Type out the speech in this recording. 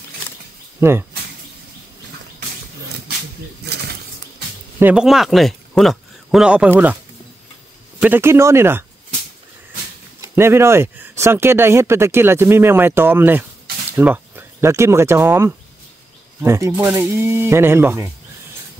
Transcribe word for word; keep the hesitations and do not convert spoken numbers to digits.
นี่ นี่บกมากนี่หุ่นน่ะหุ่นน่ะเอาไปหุ่นน่ะ เป็นตะกินเนาะนี่น่ะ เนี่ยพี่น้อยสังเกตได้เฮ็ดเป็นตะกินแล้วจะมีแมงไม้ตอมเนี่ยเห็นบ่แล้วกินมันก็จะหอม นี่ ตีเมื่อนี่อี นี่เห็นบ่